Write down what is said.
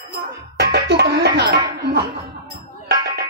तू कहाँ था?